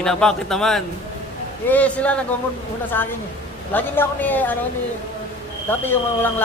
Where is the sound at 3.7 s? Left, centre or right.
Centre.